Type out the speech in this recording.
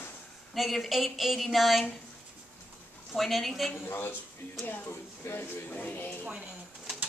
Negative 889 point anything? And now that's B Yeah. negative 8. 0.8.